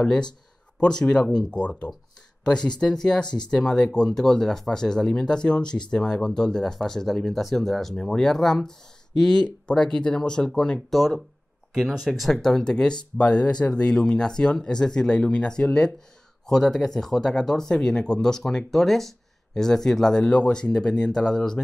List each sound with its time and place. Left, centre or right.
0.0 s speech: centre
10.9 s speech: centre
12.1 s speech: centre